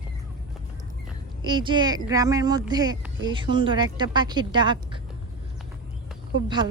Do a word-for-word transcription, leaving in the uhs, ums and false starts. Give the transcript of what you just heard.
এই যে গ্রামের মধ্যে এই সুন্দর একটা পাখির ডাক, খুব ভালো।